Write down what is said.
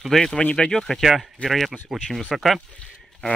Что до этого не дойдет, хотя вероятность очень высока.